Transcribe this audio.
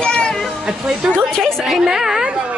I played through. Go chase her. Hey, Matt.